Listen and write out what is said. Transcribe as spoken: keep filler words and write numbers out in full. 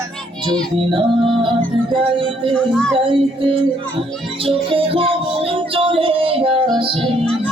যদি নাত গাইতে গাইতে চোখে ঘুম চলে আসে।